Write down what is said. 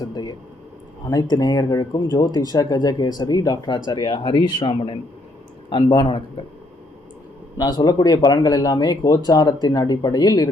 சித்தையே. அனைத்து நேயர்களுக்கும் ஜோதிஷ கஜகேசரி டாக்டர் ஆச்சாரியா ஹரீஷ் ராமனின் அன்பான வணக்கங்கள். நான் சொல்லக்கூடிய பலன்கள் எல்லாமே கோச்சாரத்தின் அடிப்படையில்.